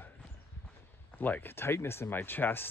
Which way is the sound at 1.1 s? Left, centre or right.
Left.